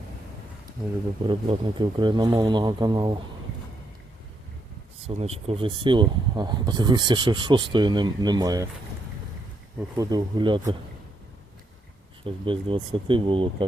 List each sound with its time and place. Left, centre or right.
1.3 s speech: centre
5.0 s speech: right
10.0 s speech: centre
12.2 s speech: right